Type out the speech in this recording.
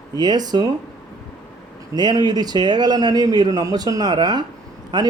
యేసు, నేను ఇది చేయగలనని మీరు నమ్ముచున్నారా అని.